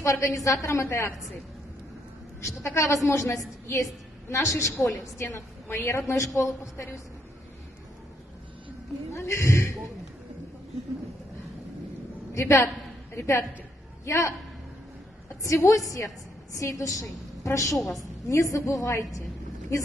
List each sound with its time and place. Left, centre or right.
0.0 s a woman's voice: left
2.4 s a woman's voice: left
9.1 s a woman's voice: left
12.4 s a woman's voice: left
15.4 s a woman's voice: left
17.7 s a woman's voice: centre
18.3 s a woman's voice: left